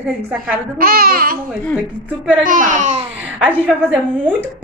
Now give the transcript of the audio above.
Essa cara do Luiz nesse momento, tô aqui super animado. A gente vai fazer muito.